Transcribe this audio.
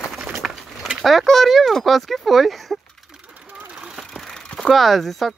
Aí a Clarinha, meu, quase que foi. Quase, só.